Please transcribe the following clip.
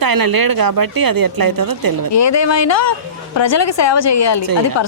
ఆయన లేడు కాబట్టి అది ఎట్లయితుందో తెలియదు. ఏదేమైనా ప్రజలకు సేవ చేయాలి, అది.